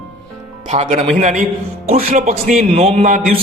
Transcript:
ફાગણ મહિનાની કૃષ્ણ પક્ષની નોમના દિવસે.